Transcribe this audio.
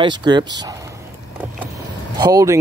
Vise grips holding.